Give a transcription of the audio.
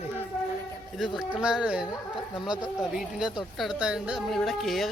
ഇത് തൃക്കണ്ണാപുരം നമ്മളെ വീട്ടിന്റെ തൊട്ടടുത്തായതുകൊണ്ട് നമ്മളിവിടെ കയറി.